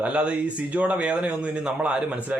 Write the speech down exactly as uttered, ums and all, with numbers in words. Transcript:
അല്ലാതെ ഈ സിജോയുടെ വേദനയൊന്നും ഇനി നമ്മൾ ആരും മനസ്സിലാക്കി.